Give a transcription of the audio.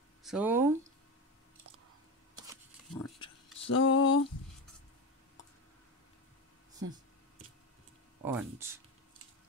So. Und so. Und.